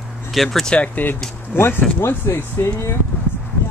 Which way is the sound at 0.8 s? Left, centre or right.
Left.